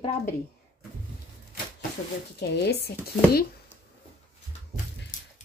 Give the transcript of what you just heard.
Pra abrir. Deixa eu ver o que que é esse aqui.